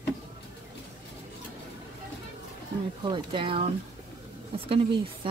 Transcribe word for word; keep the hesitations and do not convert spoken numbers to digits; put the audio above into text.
Let me pull it down. It's gonna be